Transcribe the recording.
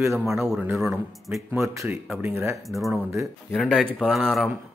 விதமான ஒரு நிறுவனம் மெக்மர்ட்ரி அப்படிங்கிற நிறுவனம் வந்து 2016ஆம்.